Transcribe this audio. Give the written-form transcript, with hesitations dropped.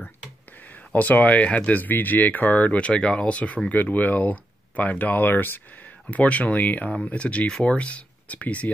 Also, I had this VGA card, which I got also from Goodwill, $5. Unfortunately, it's a GeForce. It's